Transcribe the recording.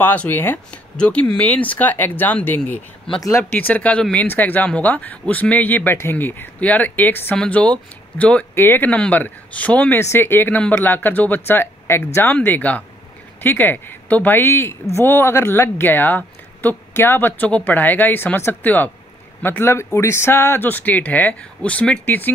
पास हुए हैं जो कि मेंस का एग्ज़ाम देंगे, मतलब टीचर का जो मेंस का एग्ज़ाम होगा उसमें ये बैठेंगे। तो यार एक समझो, जो एक नंबर 100 में से एक नंबर लाकर जो बच्चा एग्ज़ाम देगा, ठीक है, तो भाई वो अगर लग गया तो क्या बच्चों को पढ़ाएगा, ये समझ सकते हो आप। मतलब उड़ीसा जो स्टेट है उसमें टीचिंग।